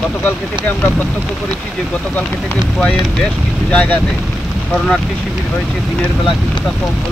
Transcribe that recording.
গতকালকে থেকে আমরা প্রত্যক্ষ করেছি যে গতকালকে থেকে খোয়াইয়ের বেশ কিছু জায়গাতে শরণার্থী শিবির হয়েছে। দিনের বেলা কিছুটা কম।